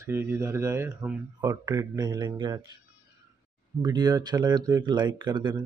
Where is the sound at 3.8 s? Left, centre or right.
Centre.